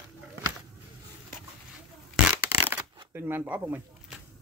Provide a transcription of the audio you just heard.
ទិញបានប្រអប់បងមិញ?